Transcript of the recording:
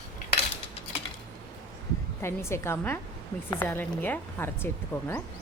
தண்ணி சேர்க்காம மிக்சி ஜாரில் நீங்கள் அரைச்சி எடுத்துக்கோங்க.